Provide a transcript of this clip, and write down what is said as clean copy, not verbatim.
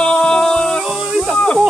いった。